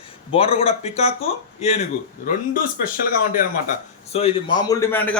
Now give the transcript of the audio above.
Border కూడా peacock, ఏనుగు రెండు స్పెషల్గా ఉంటాయి అనమాట. సో ఇది మామూలు డిమాండ్.